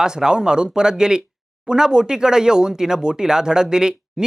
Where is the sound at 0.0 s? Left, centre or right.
Centre.